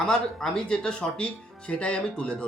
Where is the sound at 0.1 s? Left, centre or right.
Centre.